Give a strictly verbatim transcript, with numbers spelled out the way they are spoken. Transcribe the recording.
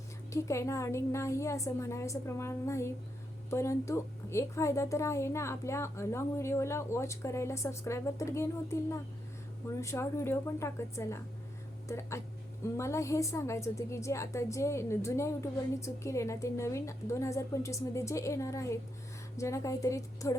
ठीक आहे ना, अर्निंग नाही असं म्हणाव्याचं प्रमाण नाही, परंतु एक फायदा तर आहे ना, आपल्या लाँग व्हिडिओला वॉच करायला सबस्क्रायबर तर गेन होतील ना, म्हणून शॉर्ट व्हिडिओ पण टाकत चला. तर मला हे सांगायचं होतं की जे आता जे जुन्या यूट्यूबरनी चूक केली आहे ना, ते नवीन दोन हजार पंचवीसमध्ये जे येणार आहेत, ज्यांना काहीतरी थोडं.